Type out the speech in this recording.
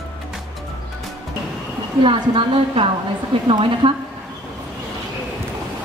นักกีฬาชนะเลิศกล่าวอะไรสักเล็กน้อยนะคะ